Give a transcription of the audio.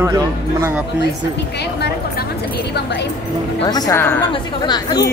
Menanggapi Tapi kayaknya kemarin kondangan sendiri Bang Baim. Masa? Nggak sih?